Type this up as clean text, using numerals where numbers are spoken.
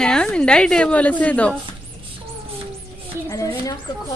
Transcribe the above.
നിന്റെ ഐഡിയ പോലെ ചെയ്തോ.